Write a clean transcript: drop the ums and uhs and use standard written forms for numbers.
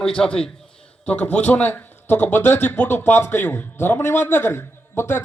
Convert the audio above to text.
ઈચ્છા થઈ. તો કે પૂછો ને, તો કે બધાથી મોટું પાપ કયું હોય? ધર્મની વાત ન કરી, બધા.